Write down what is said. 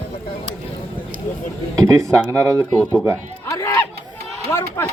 किती सांगणाराचं कौतुक आहे.